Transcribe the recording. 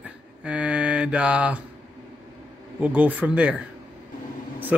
And we'll go from there. So.